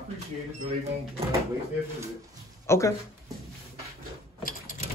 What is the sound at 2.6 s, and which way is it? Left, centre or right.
Speech, centre.